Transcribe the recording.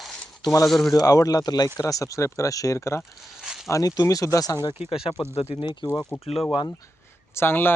तुम्हाला जर व्हिडिओ आवडला तर लाईक करा, सबस्क्राईब करा, शेअर करा आणि तुम्हीसुद्धा सांगा की कशा पद्धतीने किंवा कुठलं वाण चांगला.